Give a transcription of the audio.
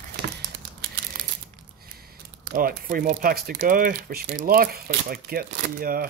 Alright, 3 more packs to go. Wish me luck. Hope I get the